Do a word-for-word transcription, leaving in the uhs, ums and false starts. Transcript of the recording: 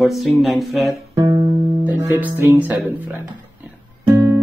Fourth string, ninth fret. Then fifth string, seventh fret. Yan.